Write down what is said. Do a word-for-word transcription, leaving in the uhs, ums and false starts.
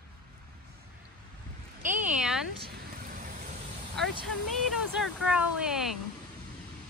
And our tomatoes are growing.